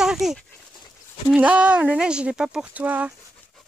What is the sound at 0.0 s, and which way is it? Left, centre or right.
Dog, centre.